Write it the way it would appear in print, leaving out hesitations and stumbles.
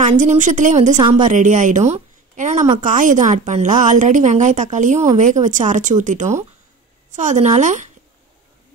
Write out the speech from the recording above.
5 நிமிஷத்துலேயே வந்து சாம்பார் ரெடி ஆகிடும். ஏன்னா நம்ம காய் எதுவும் ஆட் பண்ணல, ஆல்ரெடி வெங்காய தக்காளியும் வேக வச்சு அரைச்சி ஊற்றிட்டோம். ஸோ அதனால்.